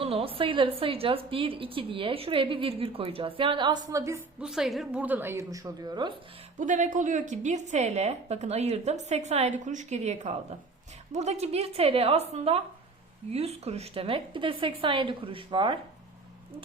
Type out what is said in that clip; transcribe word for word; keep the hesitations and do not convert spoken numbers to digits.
Bunu sayıları sayacağız. bir, iki diye şuraya bir virgül koyacağız. Yani aslında biz bu sayıları buradan ayırmış oluyoruz. Bu demek oluyor ki bir T L, bakın ayırdım, seksen yedi kuruş geriye kaldı. Buradaki bir T L aslında yüz kuruş demek. Bir de seksen yedi kuruş var.